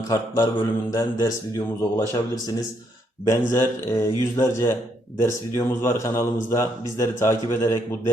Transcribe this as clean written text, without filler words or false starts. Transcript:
Kartlar bölümünden ders videomuza ulaşabilirsiniz. Benzer yüzlerce ders videomuz var kanalımızda. Bizleri takip ederek bu